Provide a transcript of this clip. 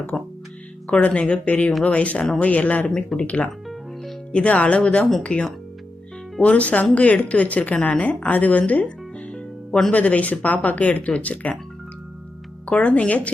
இருக்கும். குழந்தைங்க, பெரியவங்க, வயசானவங்க எல்லாருமே குடிக்கலாம். இது அளவு தான் முக்கியம். ஒரு சங்கு எடுத்து வச்சுருக்கேன் நான். அது 9 வயசு பாப்பாவுக்கு எடுத்து வச்சுருக்கேன். குழந்தைங்க.